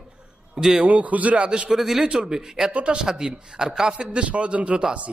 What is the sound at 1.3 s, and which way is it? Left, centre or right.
Speech, right.